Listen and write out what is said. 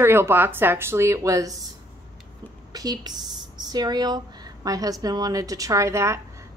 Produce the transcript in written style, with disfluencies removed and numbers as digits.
Cereal box, actually, it was Peeps cereal. My husband wanted to try that.